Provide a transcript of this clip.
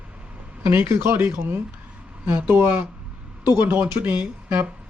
อันนี้คือข้อดีของตัวตู้ control ชุดนี้นะครับ